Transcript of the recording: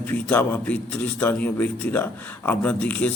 পিতা বা পিতৃস্থানীয় ব্যক্তিরা আপনার দিকে।